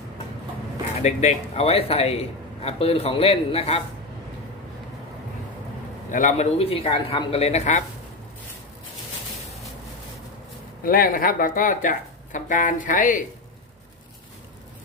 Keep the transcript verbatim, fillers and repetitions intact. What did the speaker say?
เด็กๆเอาไว้ใส่ปืนของเล่นนะครับ เดี๋ยวเรามาดูวิธีการทำกันเลยนะครับ แรกนะครับเราก็จะทำการใช้